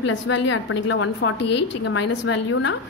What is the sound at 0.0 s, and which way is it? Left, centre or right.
A woman's voice, left.